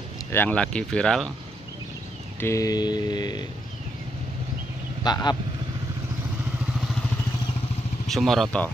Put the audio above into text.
Yang lagi viral di Taap Sumoroto.